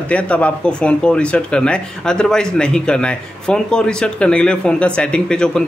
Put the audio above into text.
हैं तब आपको फ़ोन को रीसेट करना है, अदरवाइज नहीं करना है। फ़ोन को रीसेट करने के लिए फ़ोन का setting page open.